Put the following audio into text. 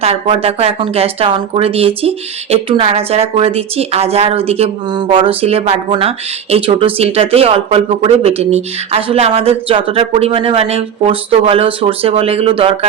তারপর দেখো এখন গ্যাসটা অন করে দিয়েছি, একটু নাড়াচাড়া করে দিচ্ছি। আজ আর ওইদিকে বড় শিলে বাটবো না, এই ছোট শিলটাতেই অল্প অল্প করে বেটে নিই। আসলে আমাদের যতটা পরিমাণে মানে পোস্ত বলো সর্ষে বলো এগুলো দরকার।